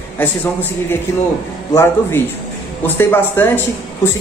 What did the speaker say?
Mas vocês vão conseguir ver aqui do lado do vídeo. Gostei bastante, consegui.